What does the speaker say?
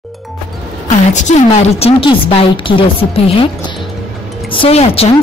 आज की हमारी चिंकीज बाइट की रेसिपी है सोया चंक्स।